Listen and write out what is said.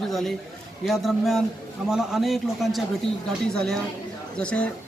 झाले. या दरम्यान आम्हाला अनेक लोकांच्या भेटी गाठी झाल्या, जसे.